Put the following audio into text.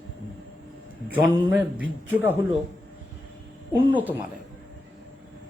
জন্মের বীর্যটা হলো উন্নত মানের।